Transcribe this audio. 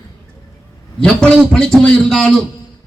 எவ்வளவு பணிச்சுமை இருந்தாலும்.